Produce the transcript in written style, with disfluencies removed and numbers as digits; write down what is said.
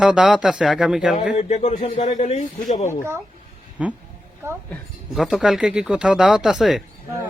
দাওয়াত আছে আগামীকালকে? ডেকোরেশন করে গেলেই খুঁজে পাবো। হুম? গতকালকে কি কোথাও দাওয়াত আছে?